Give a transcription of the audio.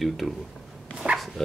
Due to.